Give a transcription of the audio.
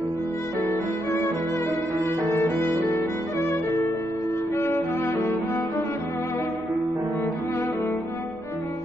(no speech)